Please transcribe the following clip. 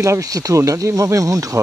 Habe ich zu tun, da gehe ich mal mit dem Hund raus.